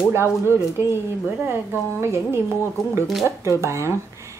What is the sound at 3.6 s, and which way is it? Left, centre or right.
Speech, right.